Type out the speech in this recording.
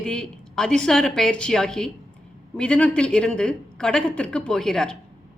அதிசார பெயர்ச்சியாகி மிதுனத்தில் இருந்து கடகத்திற்கு போகிறார்.